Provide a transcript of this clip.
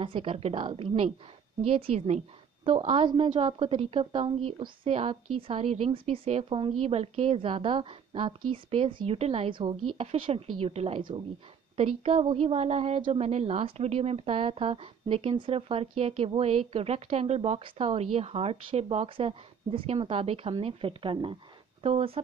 ऐसे करके डाल दी, नहीं, ये चीज़ नहीं। तो आज मैं जो आपको तरीका बताऊंगी उससे आपकी सारी रिंग्स भी सेफ होंगी, बल्कि ज़्यादा आपकी स्पेस यूटिलाइज़ होगी, एफिशिएंटली यूटिलाइज़ होगी। तरीका वही वाला है जो मैंने लास्ट वीडियो में बताया था, लेकिन सिर्फ फ़र्क यह है कि वो एक रेक्टेंगल बॉक्स था और ये heart shape box है जिसके मुताबिक हमने फ़िट करना है। तो सब।